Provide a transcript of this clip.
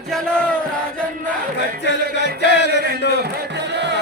గజ్జలు రాజన్న. గజ్జలు గజ్జలు రెండు.